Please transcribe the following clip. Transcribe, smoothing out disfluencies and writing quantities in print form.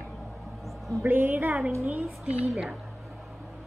Blade ആണെങ്കിൽ സ്റ്റീലാണ്.